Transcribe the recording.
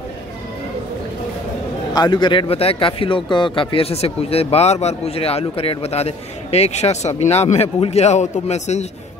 आलू का रेट बताया, काफ़ी लोग काफ़ी अरसे से पूछ रहे, बार बार पूछ रहे आलू का रेट बता दे। एक शख्स अभी नाम मैं भूल गया हो तो मैसेज।